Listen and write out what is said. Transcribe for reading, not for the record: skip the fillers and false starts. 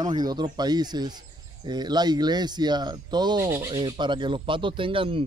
Y de otros países, la iglesia, todo para que los patos tengan.